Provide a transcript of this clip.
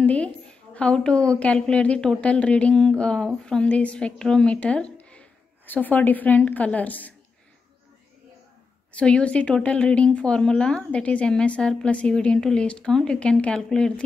The how to calculate the total reading from the spectrometer. So for different colors. So use the total reading formula, that is MSR plus EVD into least count. You can calculate.